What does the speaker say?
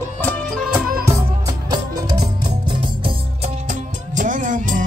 Jarama.